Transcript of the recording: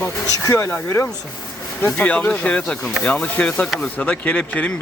Bak çıkıyor hala, görüyor musun? Çünkü yanlış yere takılmış. Yanlış yere takılırsa da kelepçenin